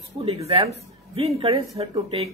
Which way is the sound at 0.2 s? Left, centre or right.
Right.